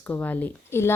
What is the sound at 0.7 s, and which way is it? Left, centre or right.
Speech, left.